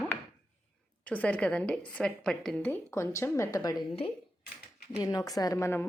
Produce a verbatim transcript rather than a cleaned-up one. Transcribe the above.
చూసారు కదండి, స్వెట్ పట్టింది, కొంచెం మెత్తబడింది. దీన్ని ఒకసారి మనం.